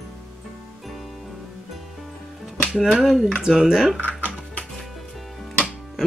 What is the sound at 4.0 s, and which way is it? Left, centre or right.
Music, right.